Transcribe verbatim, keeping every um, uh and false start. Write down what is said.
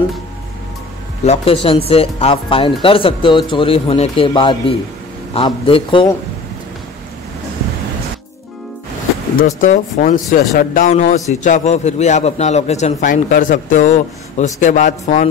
Location से आप find कर सकते हो चोरी होने के बाद भी। आप देखो दोस्तों, phone shut down हो, स्विच ऑफ हो, फिर भी आप अपना लोकेशन फाइंड कर सकते हो। उसके बाद फ़ोन।